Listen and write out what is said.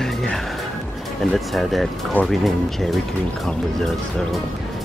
Yeah, and it's sad that Corbin and Cherry couldn't come with us, so.